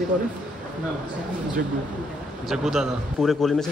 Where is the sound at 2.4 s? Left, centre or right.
Centre.